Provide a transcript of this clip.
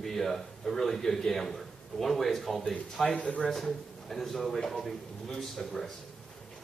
Be a really good gambler. The one way is called being tight aggressive, and there's another way called being loose aggressive.